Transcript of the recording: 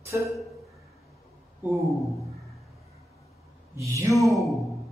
T, U, U.